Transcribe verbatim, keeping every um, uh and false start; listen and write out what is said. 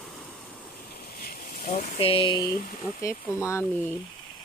Okay. Okay po, Mami.